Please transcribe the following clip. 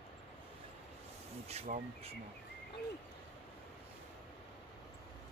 Mit Schlammgeschmack.